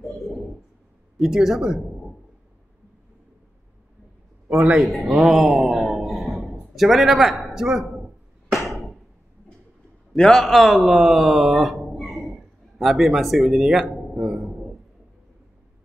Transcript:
YouTube siapa? Orang lain. Oh. Macam mana dapat? Cuba. Ya Allah. Habis masa macam ni kak.